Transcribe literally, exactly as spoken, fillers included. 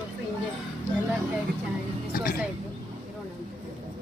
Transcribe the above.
ಹಿಂಗೆ ಎಲ್ಲರ ಕೈಗೆ ಚೆನ್ನಾಗಿ ವಿಶ್ವಾಸ ಇದ್ದು ಇರೋಣ ಅಂತ.